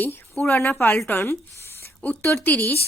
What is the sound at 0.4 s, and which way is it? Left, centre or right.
Speech, left.